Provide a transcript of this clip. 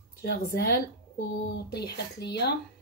جا غزال وطيحت ليا.